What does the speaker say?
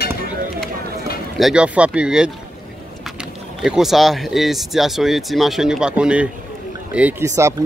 Nèg yo ap frape rèd. E konsa, e sitiyasyon ye, ti machann yo pa konnen e kisa pou.